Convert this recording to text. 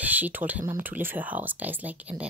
She told her mom to leave her house, guys, like, and then.